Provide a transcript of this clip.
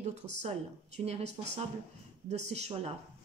D'autre seul. Tu n'es responsable de ces choix-là.